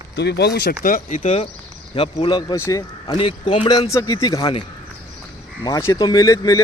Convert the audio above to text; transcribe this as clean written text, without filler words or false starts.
तुम्ही बघू शकता इथं ह्या पुलापाशी आणि कोंबड्यांचं किती घाण आहे. मासे तो मेलेच मेले.